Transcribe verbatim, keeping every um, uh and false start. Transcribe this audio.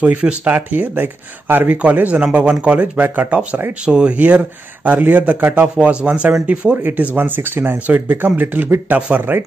So if you start here, like R V College, the number one college by cutoffs, right? So here earlier the cutoff was one seventy-four, it is one sixty-nine. So it become little bit tougher, right?